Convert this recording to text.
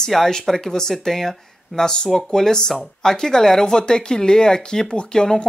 Para que você tenha na sua coleção. Aqui, galera, eu vou ter que ler aqui porque eu não